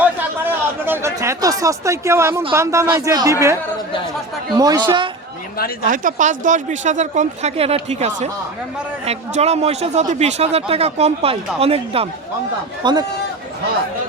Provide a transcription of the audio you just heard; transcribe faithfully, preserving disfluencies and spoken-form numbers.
এত সস্তায় কেউ এমন বান্দা নাই যে দিবে। মহিষা হয়তো পাঁচ দশ বিশ হাজার কম থাকে, এটা ঠিক আছে। এক জোড়া মহিষা যদি বিশ হাজার টাকা কম পাই, অনেক দাম, অনেক।